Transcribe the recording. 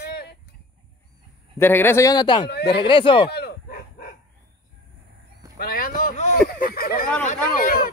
De regreso, Jonathan, de regreso. Para allá no. No, Caro, Caro.